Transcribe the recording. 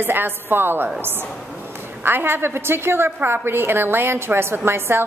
As follows. I have a particular property in a land trust with myself.